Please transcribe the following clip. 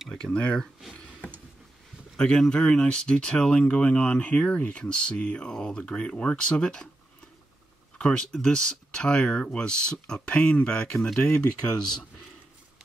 Like in there. Again, very nice detailing going on here. You can see all the great works of it. Of course, this tire was a pain back in the day because